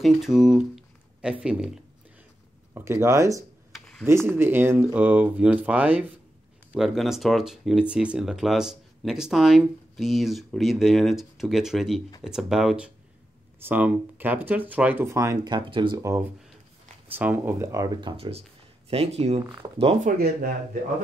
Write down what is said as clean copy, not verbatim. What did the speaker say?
To a female. Okay, guys, this is the end of Unit 5. We are gonna start Unit 6 in the class next time. Please read the unit to get ready. It's about some capitals. Try to find capitals of some of the Arabic countries. Thank you. Don't forget that the other